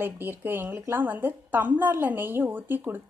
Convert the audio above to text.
இப்படி இருக்குது. எங்களுக்கெல்லாம் வந்து டம்ளரில் நெய்யை ஊற்றி கொடுத்து.